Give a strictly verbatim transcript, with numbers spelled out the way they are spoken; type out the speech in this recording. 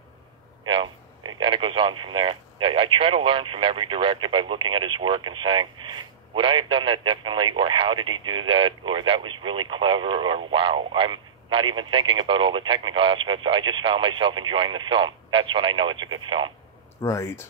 You know, and it goes on from there. I, I try to learn from every director by looking at his work and saying, would I have done that differently, or how did he do that, or that was really clever, or wow, I'm not even thinking about all the technical aspects. I just found myself enjoying the film. That's when I know it's a good film. Right.